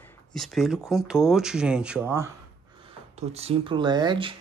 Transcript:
Espelho com touch, gente, ó. Touchzinho pro LED.